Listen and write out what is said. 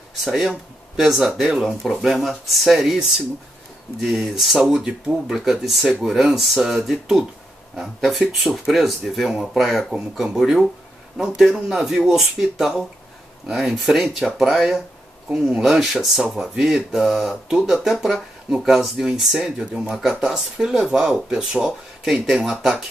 Isso aí é um pesadelo, é um problema seríssimo de saúde pública, de segurança, de tudo. Até fico surpreso de ver uma praia como Camboriú não ter um navio hospital, né, em frente à praia, com um lancha salva-vida, tudo até para, no caso de um incêndio, de uma catástrofe, levar o pessoal, quem tem um ataque